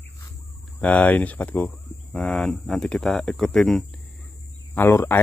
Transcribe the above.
Nah, ini sobatku. Nah, nanti kita ikutin alur air.